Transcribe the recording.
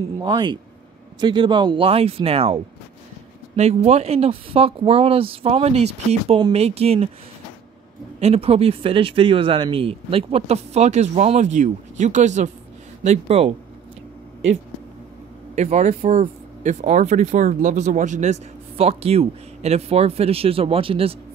Life. Thinking about life now. Like, what in the fuck world is wrong with these people making inappropriate fetish videos out of me? Like, what the fuck is wrong with you? You guys are, like, bro, if R34 lovers are watching this, fuck you. And if 4 fetishes are watching this,